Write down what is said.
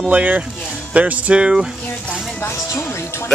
Layer. There's two.